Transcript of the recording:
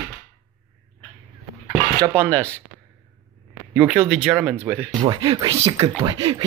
Jump on this. You will kill the Germans with it. Boy, who's a good boy?